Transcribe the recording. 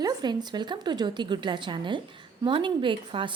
Hello friends, welcome to Jyothi Gudla channel. Morning breakfast.